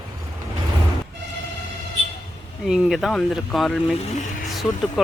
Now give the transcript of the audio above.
இங்கே தான் வந்திருக்கோம். அருள்மிகு சூட்டுக்கோல்.